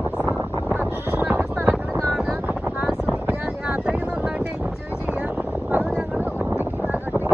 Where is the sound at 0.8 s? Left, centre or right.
Right.